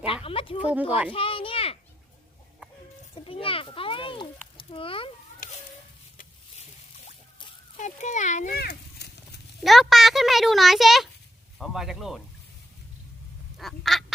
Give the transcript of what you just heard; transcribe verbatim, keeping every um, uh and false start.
เดี๋ยว เอามาถือ ซูมก่อน แค่เนี้ยจะไปหนักอะไรหอมเฮ็ดขึ้นหลานน่ะ ยกปลาขึ้นมาให้ดูหน่อยสิ หอมว่าจากโลน อ่ะ